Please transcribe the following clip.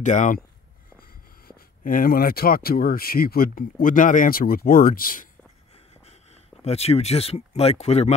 Down. And when I talked to her, she would not answer with words, but she would just, like, with her mouth.